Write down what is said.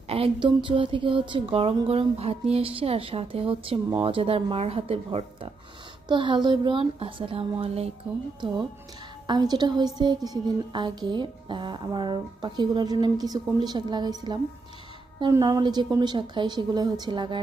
একদম চুলা থেকে হচ্ছে গরম গরম ভাত নিয়ে এসছে, আর সাথে হচ্ছে মজাদার মার হাতের ভর্তা। তো হ্যালো এভরিওয়ান, আসসালামু আলাইকুম। তো আমি যেটা হয়েছে কিছুদিন আগে আমার পাখিগুলোর জন্য আমি কিছু কমলি শাক লাগাইছিলাম। কারণ নর্মালি যে কমলি শাক খাই সেগুলো হচ্ছে লাগায়।